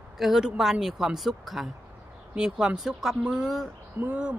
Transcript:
ก็คือทุกบ้านมีความสุขค่ะ มีความสุขกับมื้อ